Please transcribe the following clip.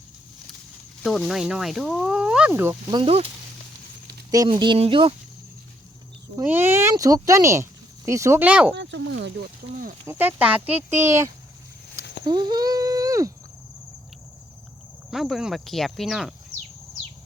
ต้นน้อยๆดกดกเบิ่งดู เต็มดินอยู่ แม่นสุกตัวนี่สิสุกแล้ว มาซุมือโดดซุมือ ตั้งแต่ตาตีตี มาเบิ่งบักเขียบพี่น้อง